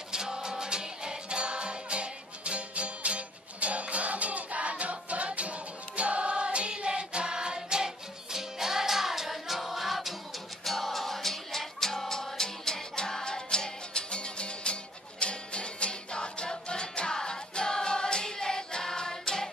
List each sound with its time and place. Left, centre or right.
0.1 s music: right; by 19.5 s centre